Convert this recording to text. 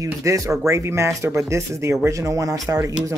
Use this or Gravy Master, but this is the original one I started using.